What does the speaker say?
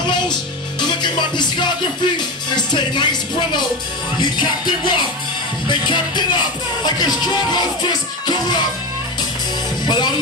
Look at my discography and say, nice Brillo. He kept it rough. They kept it up like a stronghold fist corrupt. But I'm